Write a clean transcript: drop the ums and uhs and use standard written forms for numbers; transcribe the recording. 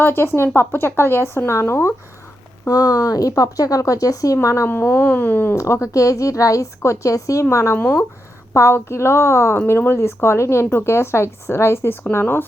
వచ్చేసి నేను పప్పు చెక్కలు చేస్తున్నాను. ఈ పప్పు చెక్కలకు వచ్చేసి మనము 1 కేజీ రైస్కి వచ్చేసి మనము పావు కిలో మినుములు తీసుకోవాలి. నేను 2 kgs rice తీసుకున్నాను.